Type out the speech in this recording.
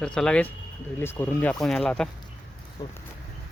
तर चला guys, release करून देऊ आपण याला आता.